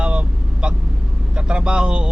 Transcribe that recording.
pagtatrabaho.